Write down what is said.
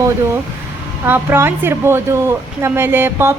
ಇರ್ಬೋದು, ಪ್ರಾನ್ಸ್ ಇರ್ಬೋದು, ಆಮೇಲೆ.